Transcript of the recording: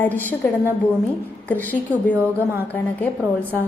തരിശു കിടന്ന ഭൂമി കൃഷിക്ക് ഉപയോഗമാക്കാനൊക്കെ.